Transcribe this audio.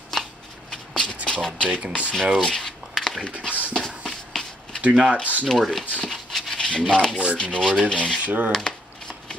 It's called Bacon Snow. Bacon Snow. Do not snort it. It will not work. Snort it, I'm sure.